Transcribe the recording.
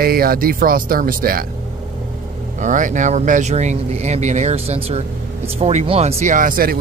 A defrost thermostat. All right, now we're measuring the ambient air sensor. It's 41. See how I said it